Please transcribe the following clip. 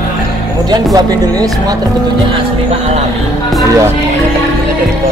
Kemudian Gua Pindul ini semua terbentuknya asli, Pak, alami. Iya. Semuanya terbentuknya dari.